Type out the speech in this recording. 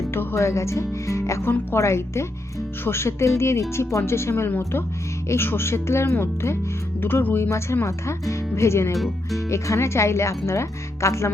হয়ে গেছে। এখন কড়াইতে সর্ষের তেল দিয়ে দিচ্ছি 50 ml মতো। এই সর্ষের তেলের মধ্যে দুটো রুই মাছের মাথা ভেজে নেব। এখানে চাইলে আপনারা কাতলা।